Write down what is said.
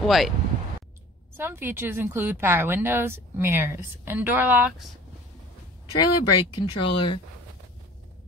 White. Some features include power windows, mirrors, and door locks, trailer brake controller.